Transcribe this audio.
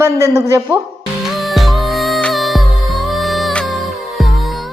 ఇబ్బంది ఎందుకు చెప్పు?